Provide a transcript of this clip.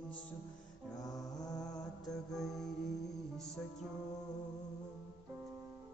रात गइसक्यो।